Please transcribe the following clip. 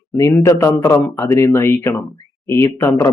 നിന്റെ തന്ത്രം അതിനെ നയിക്കണം. ഈ തന്ത്രം.